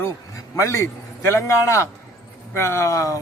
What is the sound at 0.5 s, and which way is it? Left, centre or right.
A man's voice, left.